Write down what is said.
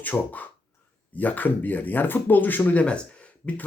Çok yakın bir yerde. Yani futbolcu şunu demez. Bir